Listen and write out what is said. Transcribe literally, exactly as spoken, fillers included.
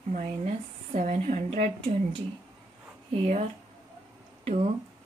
Minus seven hundred twenty. Here two.